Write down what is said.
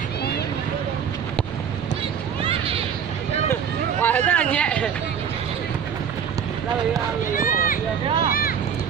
Quả rất là nhẹ. Ra lấy.